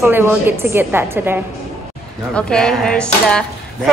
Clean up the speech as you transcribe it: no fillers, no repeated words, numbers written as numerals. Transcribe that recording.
Hopefully we'll get to get that today. Okay, here's the